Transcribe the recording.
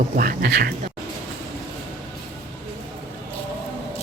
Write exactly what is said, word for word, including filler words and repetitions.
กว่าๆนะคะ